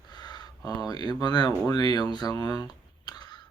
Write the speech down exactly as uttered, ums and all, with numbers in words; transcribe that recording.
어, 이번에 올릴 영상은.